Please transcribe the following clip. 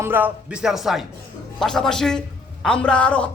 আমরা বিচার চাই। পাশাপাশি আমরা আরো।